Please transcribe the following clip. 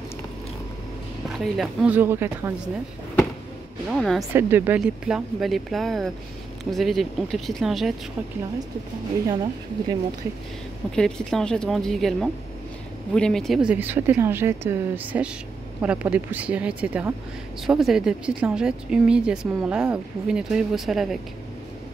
Là, il est à 11,99 €. Là, on a un set de balais plats. Balais plats, vous avez donc les petites lingettes, je crois qu'il en reste pas. Oui, il y en a, je vais vous les montrer. Donc, il y a les petites lingettes vendues également. Vous les mettez, vous avez soit des lingettes sèches, voilà, pour dépoussiérer, etc. Soit vous avez des petites lingettes humides et à ce moment-là, vous pouvez nettoyer vos sols avec.